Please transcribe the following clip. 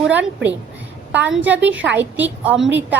পুরাণ প্রেম। পাঞ্জাবি সাহিত্যিক অমৃতা।